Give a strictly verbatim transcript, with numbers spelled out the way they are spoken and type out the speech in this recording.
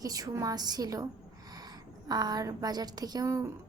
কিছু মাছ ছিল, আর বাজার থেকেও।